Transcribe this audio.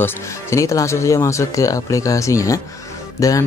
Sini kita langsung saja masuk ke aplikasinya. Dan